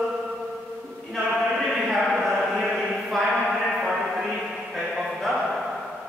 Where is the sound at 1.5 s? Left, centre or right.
Centre.